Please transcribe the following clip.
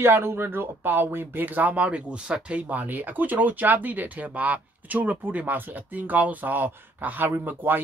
ယာနိုရိုနယ်ဒိုအပါဝင်ဘယ်ကစားသမားတွေကိုဆက်ထိန်းပါလေ။အခုကျွန်တော်တို့ကြားသိတဲ့အထဲမှာတချို့ report တွေမှာဆိုရင်အသင်းခေါင်းဆောင်ဒါ Harry Maguire။